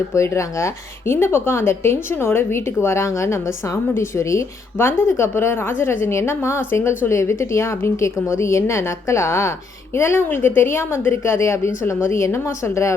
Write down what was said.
போயிடுறாங்க. இந்த பக்கம் அந்த டென்ஷனோட வீட்டுக்கு வராங்க நம்ம சாமுண்டீஸ்வரி. வந்ததுக்கப்புறம் ராஜராஜன், என்னம்மா செங்கல் சூளையை வித்துட்டியா அப்படின்னு கேட்கும்போது, என்ன நக்கலா, இதெல்லாம் உங்களுக்கு தெரியாமல் வந்திருக்காதே அப்படின்னு சொல்லும் போது, என்னம்மா சொல்கிற?